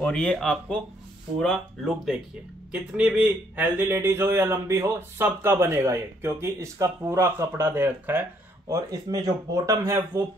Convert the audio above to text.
और ये आपको पूरा लुक देखिए, कितनी भी हेल्दी लेडीज हो या लंबी हो सबका बनेगा ये, क्योंकि इसका पूरा कपड़ा दे रखा है। और इसमें जो बॉटम है वो